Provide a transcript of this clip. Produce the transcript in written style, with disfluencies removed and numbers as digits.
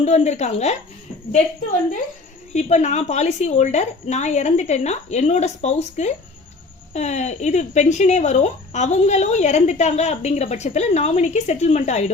வந்திருக்காங்க. டெத்து வந்து இப்போ நான் பாலிசி ஹோல்டர், நான் இறந்துட்டேன்னா என்னோட ஸ்பௌஸ்க்கு இது பென்ஷனே வரும். அவங்களும் இறந்துட்டாங்க அப்படிங்கிற பட்சத்தில் நாமினிக்கு செட்டில்மெண்ட் ஆகிடும்.